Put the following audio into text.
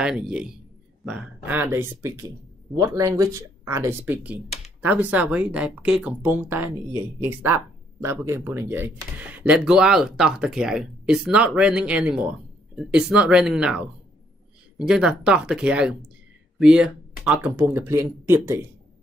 និយាយបាទ Are they speaking? What language are they speaking? តើភាសាអ្វីដែលគេកំពុងតែនិយាយយើងស្ដាប់តើពួកគេកំពុងនិយាយ Let's go out. តោះទៅក្រៅ។ It's not raining anymore. It's not raining now. អញ្ចឹងថាតោះទៅក្រៅវាអត់កំពុងតែភ្លៀងទៀតទេ។